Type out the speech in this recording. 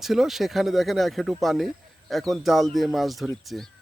ছিল, সেখানে দেখেন এক হেঁটু পানি, এখন জাল দিয়ে মাছ ধরিচ্ছে।